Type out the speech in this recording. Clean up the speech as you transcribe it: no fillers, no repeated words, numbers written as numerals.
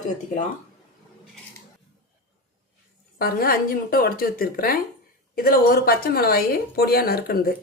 ஊற்றிக்கலாம். பாருங்கள், 5 முட்டை உடச்சி ஊற்றிருக்கிறேன். இதில் ஒரு பச்சை மிளகாய் பொடியாக நறுக்குனது.